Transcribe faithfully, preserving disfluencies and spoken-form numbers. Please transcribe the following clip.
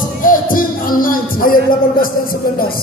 eighteen and nineteen. Ayat delapan belas dan sembilan belas.